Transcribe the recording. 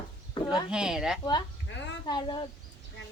รถแห่แล้ว วะ ค่ารถ